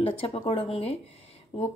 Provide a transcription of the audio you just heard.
लच्छा पकौड़ा होंगे वो।